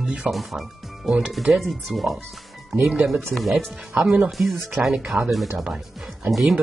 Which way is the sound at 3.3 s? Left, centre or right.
Centre.